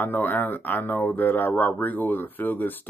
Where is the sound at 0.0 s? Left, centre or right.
Left.